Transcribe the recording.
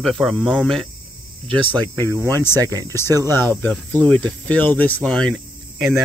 But for a moment, just like maybe 1 second, just to allow the fluid to fill this line and that.